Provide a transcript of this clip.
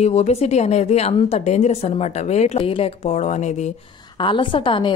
ఈ ఒబెసిటీ అనేది అంత డేంజరస్ అనమాట. వెయిట్ చేయలేకపోవడం అనేది, అలసట అనేది.